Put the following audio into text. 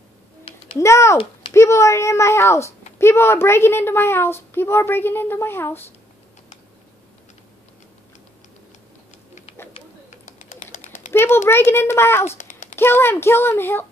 No! People are in my house. People are breaking into my house. People are breaking into my house. People breaking into my house. Kill him, kill him,